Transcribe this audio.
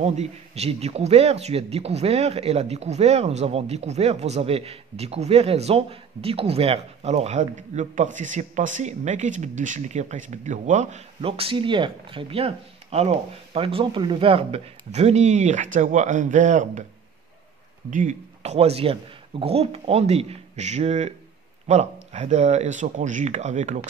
On dit j'ai découvert, tu as découvert, elle a découvert, nous avons découvert, vous avez découvert, elles ont découvert. Alors هاد le participe passé ما كيتبدلش، اللي كيبقى يتبدل هو l'auxiliaire. Très bien. Alors, par exemple, le verbe venir حتى هو un verbe du troisième groupe. On dit je, voilà, هذا il se conjugue avec.